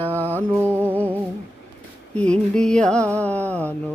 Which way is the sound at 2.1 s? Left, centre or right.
Centre.